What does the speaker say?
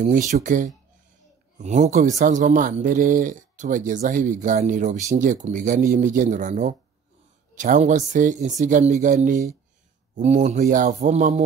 Mwishyuke nk'uko bisanzwe amambere tubagezaho ibiganiro bishingiye ku migani y'imigenurano cyangwa se insigamigani umuntu yavomamo.